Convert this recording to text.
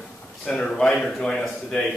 Senator Weidner join us today.